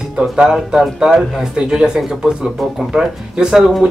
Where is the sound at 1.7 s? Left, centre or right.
Centre.